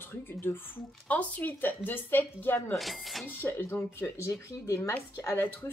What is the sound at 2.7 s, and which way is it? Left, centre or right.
Speech, centre.